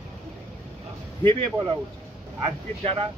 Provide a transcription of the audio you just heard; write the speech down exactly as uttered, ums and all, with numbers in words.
ভেবে বলা উচিত। আজকে যারা।